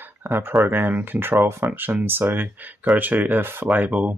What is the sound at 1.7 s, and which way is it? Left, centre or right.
Speech, right.